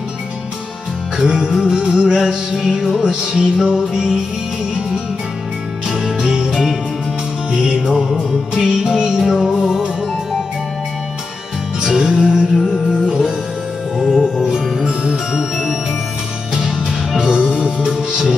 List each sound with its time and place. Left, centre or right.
1.1 s music: centre
3.0 s music: centre
5.9 s jingle bell: centre
7.9 s music: centre
11.8 s music: centre
14.4 s music: centre
17.2 s music: centre